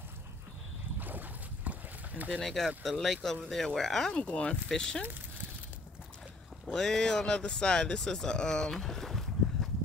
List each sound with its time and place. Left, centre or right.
0.9 s boat: right
2.4 s speech: centre
4.2 s speech: centre
6.7 s speech: centre